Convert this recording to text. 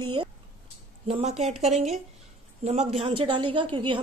लिए नमक ऐड करेंगे। नमक ध्यान से डालिएगा क्योंकि हम।